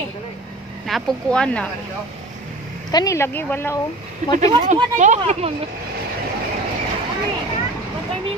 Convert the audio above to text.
Naapog ko ana. Kani lagi wala oh.